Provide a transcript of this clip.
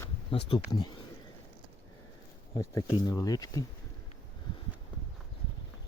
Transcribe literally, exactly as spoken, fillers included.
Наступний. Ось такий невеличкий.